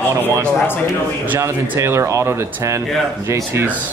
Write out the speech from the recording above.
101. Jonathan Taylor, auto to 10. JT's.